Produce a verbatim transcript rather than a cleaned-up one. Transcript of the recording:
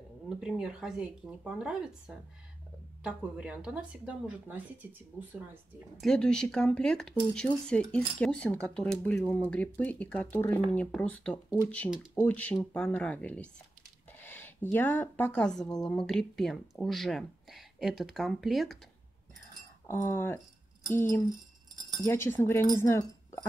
Например, хозяйке не понравится такой вариант, она всегда может носить эти бусы раздельно. Следующий комплект получился из бусин, которые были у Магрипы и которые мне просто очень-очень понравились. Я показывала Магрипе уже этот комплект, и я, честно говоря, не знаю,